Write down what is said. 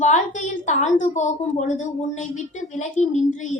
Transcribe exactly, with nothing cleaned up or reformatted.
வாழ்க்கையில் தாழ்ந்து போகும் பொழுது உன்னை விட்டு விலகி நின்று.